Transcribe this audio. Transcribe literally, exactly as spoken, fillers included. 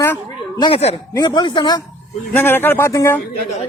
இந்தாங்க சார், நீங்க போலீஸ் தானே? இந்தாங்க, ரெக்கார்டு பாத்துங்க.